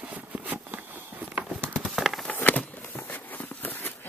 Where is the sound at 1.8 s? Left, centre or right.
Centre.